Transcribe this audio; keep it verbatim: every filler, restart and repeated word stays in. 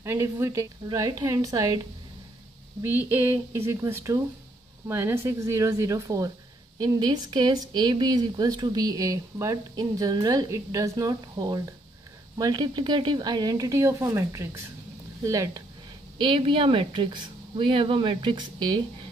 And if we take right hand side, B A is equals to minus six zero zero four. In this case A B is equals to B A, but in general it does not hold. Multiplicative identity of a matrix. Let A be a matrix. We have a matrix A.